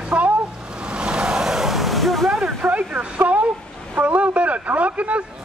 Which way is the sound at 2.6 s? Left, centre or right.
Right.